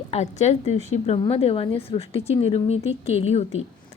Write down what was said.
आजच्याच दिवशी ब्रह्मदेवाने सृष्टीची निर्मिती केली होती.